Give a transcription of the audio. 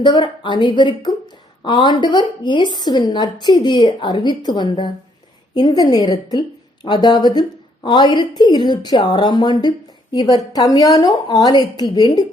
அனைவருக்கும் ஆண்டவர் இயேசுவின் நற்செய்தியை அறிவித்து வந்தார். இந்த நேரத்தில், அதாவது 1206ஆம் ஆண்டு, இவர் தமியானோ ஆலயத்தில் வேண்டிக்